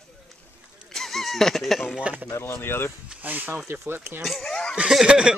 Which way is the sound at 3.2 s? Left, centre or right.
Right.